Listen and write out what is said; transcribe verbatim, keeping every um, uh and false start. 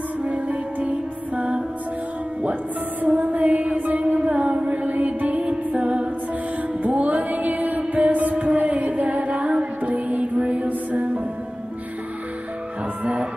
Really deep thoughts. What's so amazing about really deep thoughts? Boy, you best pray that I bleed real soon. How's that?